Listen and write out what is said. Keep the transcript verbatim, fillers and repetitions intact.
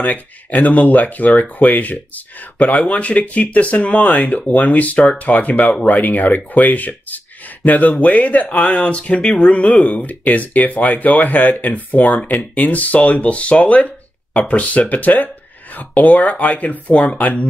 And the molecular equations. But I want you to keep this in mind when we start talking about writing out equations. Now, the way that ions can be removed is if I go ahead and form an insoluble solid, a precipitate, or I can form a